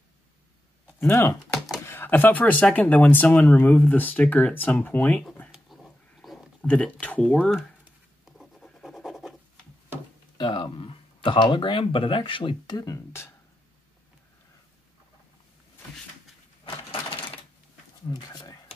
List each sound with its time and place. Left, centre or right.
0.9 s speech: left
5.8 s a sound: centre
6.7 s speech: centre
8.3 s scratch: centre
8.9 s scratch: centre
10.3 s speech: left
12.7 s speech: left
16.6 s a sound: left
18.1 s a sound: left